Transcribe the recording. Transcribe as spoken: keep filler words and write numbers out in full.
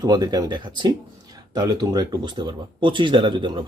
তোমাদেরকে আমি দেখাচ্ছি, তাহলে তোমরা একটু বুঝতে পারবা। পঁচিশ দ্বারা যদি আমরা